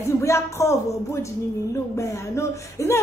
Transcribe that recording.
Bóyá curve or bold ni mi ló gbà yà. No, it's not.